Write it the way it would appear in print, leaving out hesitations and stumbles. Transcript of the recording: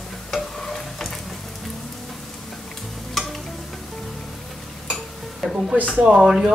Con questo olio.